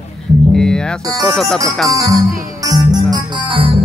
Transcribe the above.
Y allá su esposo está tocando. Sí.